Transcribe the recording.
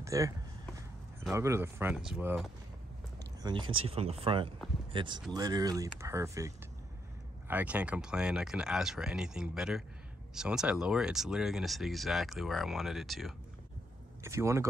There. And I'll go to the front as well. And you can see from the front, it's literally perfect. I can't complain. I couldn't ask for anything better. So once I lower it, it's literally gonna sit exactly where I wanted it to. If you wanna go